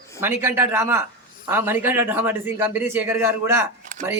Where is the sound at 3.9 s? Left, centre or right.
Right.